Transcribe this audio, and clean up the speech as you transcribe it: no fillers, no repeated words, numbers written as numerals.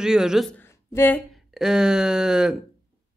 Sürüyoruz ve